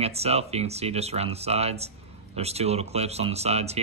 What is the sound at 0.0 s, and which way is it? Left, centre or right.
Speech, centre.